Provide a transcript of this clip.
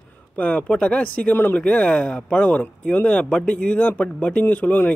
போட்டாக்கா சீக்கிரமாக நம்மளுக்கு பழம் வரும். இது வந்து இதுதான் பட்டிங்னு சொல்லுவாங்க.